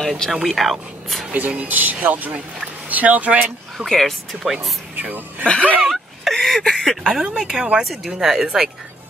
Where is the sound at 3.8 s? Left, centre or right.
Centre.